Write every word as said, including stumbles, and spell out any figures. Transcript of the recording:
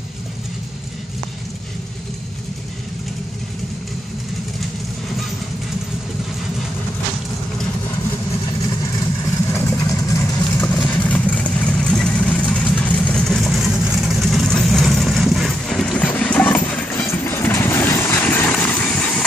(no speech)